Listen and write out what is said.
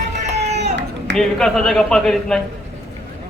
मी विकासाच्या गप्पा करीत नाही.